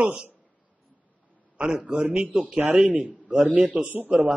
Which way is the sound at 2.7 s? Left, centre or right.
Right.